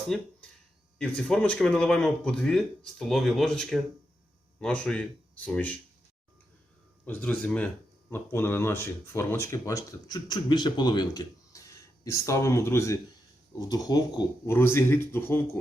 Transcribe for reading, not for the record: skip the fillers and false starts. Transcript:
І в ці формочки ми наливаємо по 2 столові ложечки нашої суміші. Ось, друзі, ми наповнили наші формочки, бачите, чуть-чуть більше половинки. І ставимо, друзі, в духовку, в розігріту духовку.